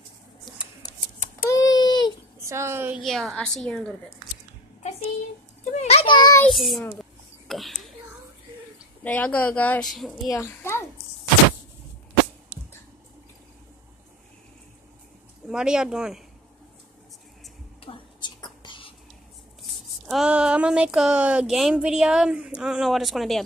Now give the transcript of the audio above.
Please. So, yeah, I'll see you in a little bit. I see you. Come here, Bye, guys. See you in a little bit. Okay. There y'all go, guys. Yeah. Go. What are y'all doing? I'm gonna make a game video. I don't know what it's gonna be about.